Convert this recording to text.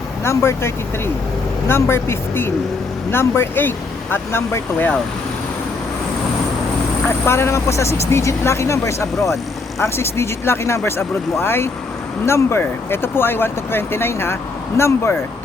Number 33, number 15, number 8, at number 12. At para naman po sa 6-digit lucky numbers abroad, ang 6-digit lucky numbers abroad mo ay number, ito po ay 1 to 29 ha, number.